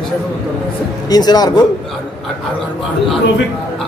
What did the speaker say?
Ín sára ar gún? Ar